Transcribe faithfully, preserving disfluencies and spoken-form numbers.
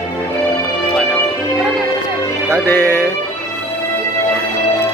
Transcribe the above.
Kade.